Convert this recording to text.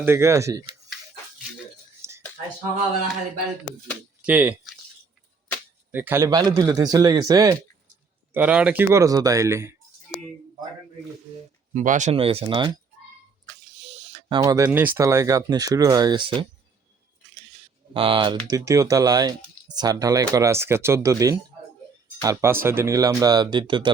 দেখে আসি। সকালবেলা খালি বাড়ি তুলছি। কে খালি বালু তুলে তুই চলে গেছে? তোরা ওটা কি করেছো তাইলে? বাসন হয়ে গেছে নয়? আমাদের নিচতলায় গাঁথনি শুরু হয়ে গেছে, আর দ্বিতীয় তলায় ছাদ ঢালাই করা আজকে 14 দিন, আর 5-6 দিন গেলে আমরা দ্বিতীয় তলা।